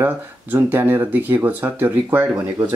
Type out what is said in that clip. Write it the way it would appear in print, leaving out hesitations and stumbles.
जुन त्यहाँनिर देखिएको छ त्यो रिक्वायर्ड भनेको।